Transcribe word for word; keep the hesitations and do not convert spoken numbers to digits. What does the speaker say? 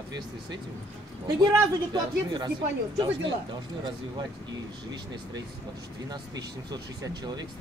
Соответствии с этим Да ни разу никто ответственность не понес. Что за дела? Должны развивать и жилищное строительство, потому что двенадцать тысяч семьсот шестьдесят человек.